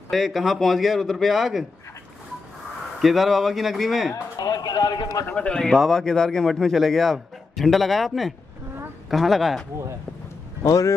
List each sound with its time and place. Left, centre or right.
0.1 s speech: centre
3.0 s speech: centre
4.4 s a sound: left
5.3 s speech: centre
10.6 s speech: left